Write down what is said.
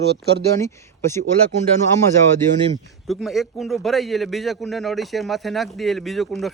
શરૂઆત કરી દેવાની, પછી ઓલા કુંડાનું આમાં જવા દેવાનું. એમ ટૂંકમાં એક કુંડો ભરાઈ જાય એટલે બીજા કુંડાનો 2.5 શેર માથે નાખી દઈએ એટલે બીજો કુંડો.